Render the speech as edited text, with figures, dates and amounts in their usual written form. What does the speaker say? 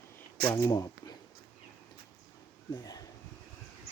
กวางหมอบ เนี่ย